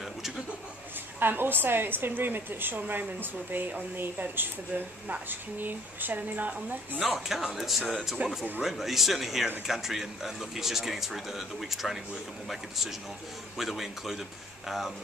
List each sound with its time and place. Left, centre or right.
1.2 s a woman's voice: right
7.0 s speech: centre